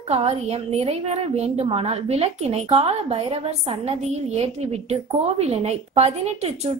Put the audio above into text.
காரியம் நிறைவேற வேண்டுமானால் விளக்கினை கால பைரவர் சன்னதியில் ஏற்றிவிட்டு கோவிலினை 18